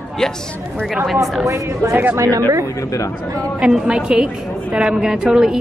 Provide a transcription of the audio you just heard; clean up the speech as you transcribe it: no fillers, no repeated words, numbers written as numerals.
Yes. We're gonna win stuff. I got my number. Definitely gonna bid on something. And my cake that I'm gonna totally eat.